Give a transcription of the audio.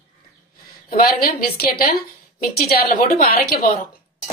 பாருங்க, பிஸ்கெட்டை மிக்சி ஜாரில் போட்டு இப்போ அரைக்க போகிறோம்.